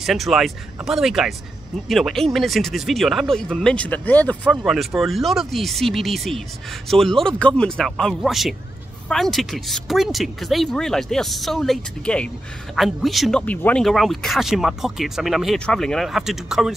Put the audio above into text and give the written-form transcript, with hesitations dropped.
Decentralized. And by the way, guys, you know, we're 8 minutes into this video and I've not even mentioned that they're the front runners for a lot of these CBDCs. So a lot of governments now are rushing, frantically sprinting, because they've realized they are so late to the game, and we should not be running around with cash in my pockets. I mean, I'm here traveling and I have to do currency